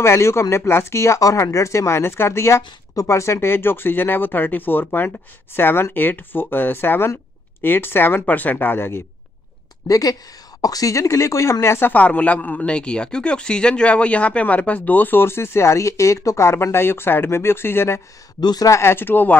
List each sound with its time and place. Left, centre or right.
0.0 s speech: left
9.8 s speech: left
11.9 s speech: centre
18.4 s speech: left
18.7 s speech: left